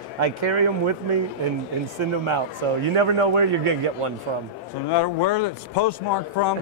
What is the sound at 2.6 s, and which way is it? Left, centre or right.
Speech, right.